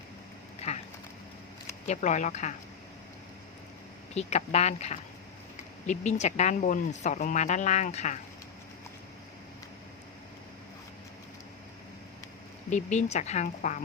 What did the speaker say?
ค่ะ เรียบร้อยแล้วค่ะ พลิกกลับด้านค่ะ ริบบิ้นจากด้านบนสอดลงมาด้านล่างค่ะ ริบบิ้นจากทางขวา